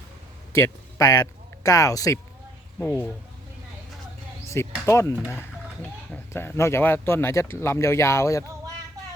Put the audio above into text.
7 8 9 10โอ้10ต้นนะ นอกจากว่าต้นไหนจะลำยาวๆก็จะ